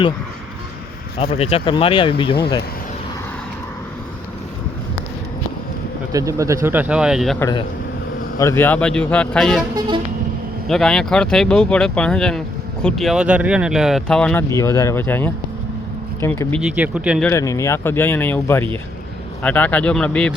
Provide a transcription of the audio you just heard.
આપણે કંઈ ચક્કર મારી આવી, બીજું શું થાય? તો તે બધા છૂટા છવાયા જ રખડે છે. અડધી આ બાજુ ખાઈએ. જો કે અહીંયા ખડ થઈ બહુ પડે, પણ છે ને ખૂટિયા વધારે રહે ને એટલે થવા ના દઈએ વધારે પછી અહીંયા, કેમ કે બીજી ક્યાંય ખૂટિયાને જડે નહીં, આખો દી અહીંયા ને અહીંયા ઊભા રહીએ. આ ટાંકા જો હમણાં બે.